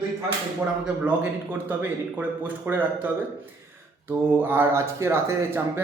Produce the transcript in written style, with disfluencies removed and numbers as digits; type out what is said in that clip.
থাক, এরপর আমাকে ব্লগ এডিট করতে হবে, এডিট করে পোস্ট করে রাখতে হবে। তো আর আজকে রাতে চ্যাম্পিয়ন।